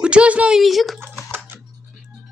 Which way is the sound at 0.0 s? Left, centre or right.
Centre.